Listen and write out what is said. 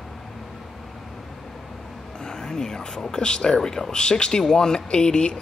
And you're gonna focus. There we go. 6180